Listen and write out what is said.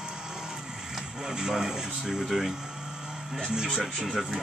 At the moment, obviously, we're doing new sections every